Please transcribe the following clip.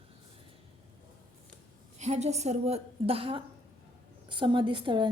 ह्या ज्या सर्व 10 समाधीस्थळां.